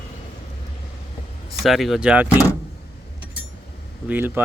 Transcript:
Sir, ego Jackie wheel.